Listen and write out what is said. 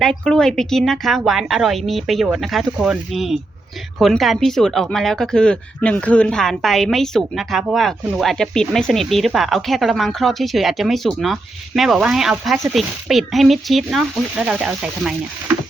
ได้กล้วยไปกินนะคะ หวานอร่อยมีประโยชน์นะคะ ทุกคนนี่ ผลการพิสูจน์ออกมาแล้วก็คือ1คืนผ่านไปไม่สุกนะคะ เพราะว่าคุณหนูอาจจะปิดไม่สนิทดีหรือเปล่าเอาแค่กระมังครอบเฉยๆอาจจะไม่สุกเนาะแม่บอกว่าให้เอาพลาสติกปิดให้มิดชิดเนาะอุ๊ยแล้วเราจะเอาใส่ทำไมเนี่ย